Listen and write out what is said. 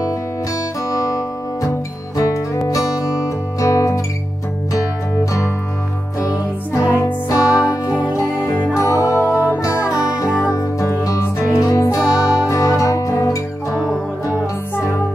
These nights are killing all my health. These dreams are not all of self.